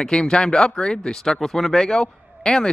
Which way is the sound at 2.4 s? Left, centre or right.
Left.